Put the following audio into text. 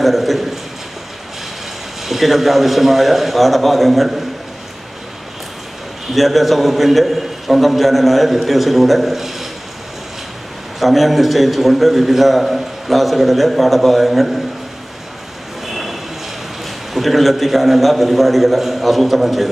തരത്തിൽ കുട്ടികൾക്കാവശ്യമായ പാഠഭാഗങ്ങൾ വിദ്യാഭ്യാസ വകുപ്പിന്റെ സ്വന്തം ചാനലായ വിക്ടേഴ്സിലൂടെ സമയം നിശ്ചയിച്ചുകൊണ്ട് വിവിധ ക്ലാസ്സുകളിലെ പാഠഭാഗങ്ങൾ കുട്ടികളിലെത്തിക്കാനുള്ള പരിപാടികൾ ആസൂത്രണം ചെയ്തു.